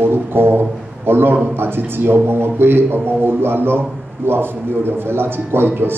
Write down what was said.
Orúkọ Ọlọ́run àti ti ọmọ wọn pé ọmọ wọn Olúalọ́ Olúwa fún ní oore ọ̀fẹ́ láti kọ́ ìjọ.